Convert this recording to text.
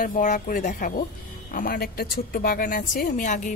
বড়া করে দেখাবো। আমার একটা ছোট্ট বাগান আছে, আমি আগে।